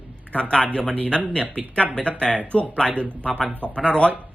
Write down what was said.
ทางการเยอรมนีนั้นเนี่ยปิดกั้นไปตั้งแต่ช่วงปลายเดือนกุมภาพันธ์